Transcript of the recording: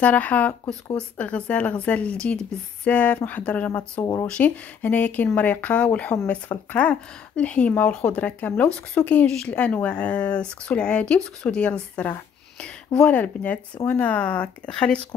صراحة كسكس غزال غزال لذيذ بزاف واحد الدرجة ما تصوروش. هنايا كاين مريقه والحمص في القاع، الحيمه والخضره كاملة، وسكسو كاين جوج الأنواع، سكسو العادي وسكسو ديال الزرع. voilà البنات، وأنا خليتكم.